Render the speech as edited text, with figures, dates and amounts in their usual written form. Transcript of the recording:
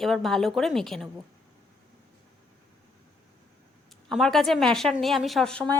এবার ভালো করে মেখে নেব। আমার কাছে ম্যাশার নেই, আমি সবসময়